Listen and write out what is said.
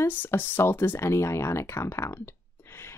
A salt is any ionic compound.